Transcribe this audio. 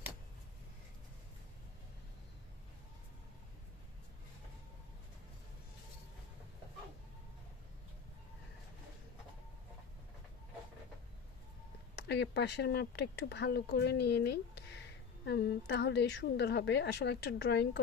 আগে পাশের মাপটা একটু ভালো করে নিয়ে নেই, তাহলে সুন্দর হবে। আসলে একটা ড্রয়িং।